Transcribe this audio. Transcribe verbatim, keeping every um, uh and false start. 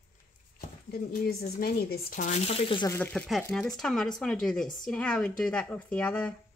I didn't use as many this time, probably because of the pipette. Now this time I just want to do this. You know how we do that with the other?